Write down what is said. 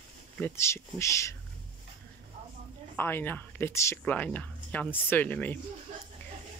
Led ışıkmış. Ayna. Led ışıklı ayna. Yanlış söylemeyeyim.